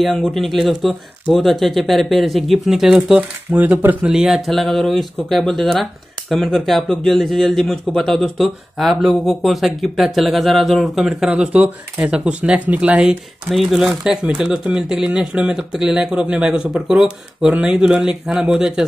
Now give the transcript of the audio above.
अंगूठी निकले दोस्तों, बहुत अच्छे अच्छे प्यारे प्यारे से गिफ्ट निकले दोस्तों। मुझे तो पर्सनली अच्छा लगा। जरा इसको क्या बोलते जरा कमेंट करके आप लोग जल्दी से जल्दी मुझको बताओ दोस्तों, आप लोगों को कौन सा गिफ्ट अच्छा लगा जरा जरूर कमेंट करना दोस्तों। ऐसा कुछ स्नैक्स निकला है नई दुल्हन स्नैक्स में। चलो दोस्तों मिलते हैं नेक्स्ट वीडियो में, तब तक के लिए लाइक करो, अपने भाई को सपोर्ट करो और नई दुल्हन लेके खाना बहुत अच्छा।